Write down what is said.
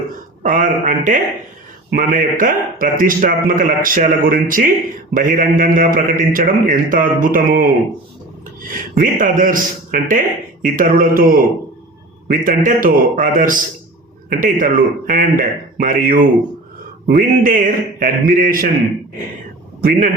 are అంటే మన యొక్క ప్రతిష్టాత్మక లక్ష్యాల గురించి బహిరంగంగా ప్రకటించడం ఎంత అద్భుతమో. విత్ అదర్స్ అంటే ఇతరులతో. విత్ అంటే తో, అదర్స్ అంటే ఇతరులు, అండ్ మరియు, win their admiration. Win.